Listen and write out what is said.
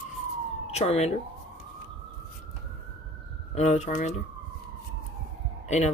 Charmander. Another Charmander. Another.